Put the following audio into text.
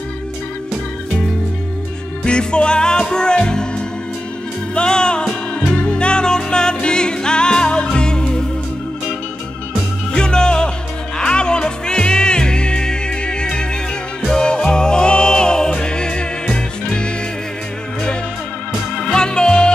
Before I break, Lord, down on my knees I'll be. You know, I wanna feel your Holy Spirit one more.